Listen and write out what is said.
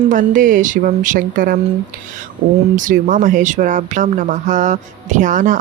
వందే శివం శంకరం. ఓం శ్రీ ఉమామహేశ్వరాభ్యాం నమః. ధ్యాన.